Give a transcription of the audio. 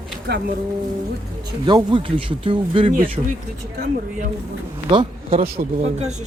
Камеру выключи. Я выключу, ты убери Нет, бычок. Выключи камеру, я уберу. Да? Хорошо, давай. Покажи.